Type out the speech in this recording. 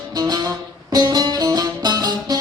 (no speech)